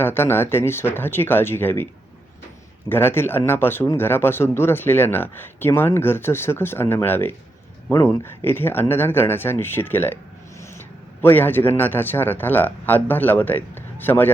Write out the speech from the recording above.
राहताना त्यांनी स्वतःची काळजी घ्यावी. घरातील अन्नापासून घरापासून दूर असलेल्यांना किमान घरचं सकस अन्न मिळावे म्हणून येथे अन्नदान करण्याचा निश्चित केला आहे व ह्या जगन्नाथाच्या रथाला हातभार लावत आहेत. समाजात.